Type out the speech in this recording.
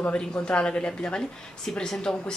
Per incontrarla, che lei abitava lì, si presentò con questo.